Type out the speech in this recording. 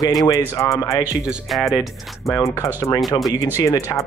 Anyways, I actually just added my own custom ringtone, but you can see in the top